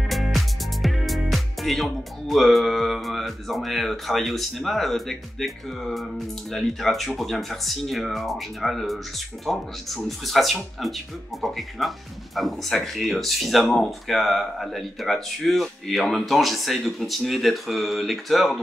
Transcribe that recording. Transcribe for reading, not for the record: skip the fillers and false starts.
Ayant beaucoup désormais travaillé au cinéma, dès que la littérature revient me faire signe, en général, je suis content. J'ai toujours une frustration un petit peu en tant qu'écrivain, de ne pas me consacrer suffisamment en tout cas à la littérature. Et en même temps, j'essaye de continuer d'être lecteur.